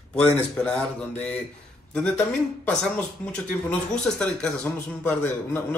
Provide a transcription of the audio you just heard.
Pueden esperar, donde también pasamos mucho tiempo. Nos gusta estar en casa, somos un par de, una